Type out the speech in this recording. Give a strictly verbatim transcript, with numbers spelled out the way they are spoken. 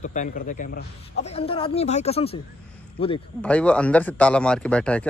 तो पैन कर दे कैमरा। अबे अंदर आदमी भाई कसम से, वो देख। भाई वो अंदर से ताला मार के बैठा है क्या?